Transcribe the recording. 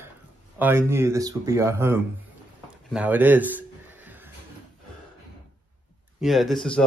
I knew this would be our home. Now it is. Yeah, this is